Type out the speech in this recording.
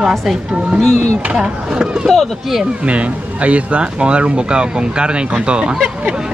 Aceitunita, todo tiene. Miren, ahí está. Vamos a dar un bocado con carne y con todo, ¿eh?